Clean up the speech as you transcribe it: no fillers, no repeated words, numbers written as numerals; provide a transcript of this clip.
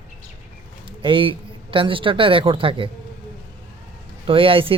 এই ট্রানজিস্টারটা রেকর্ড থাকে। তো এই আইসি।